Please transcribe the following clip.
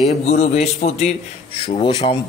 দেবগুরু বৃহস্পতির শুভ।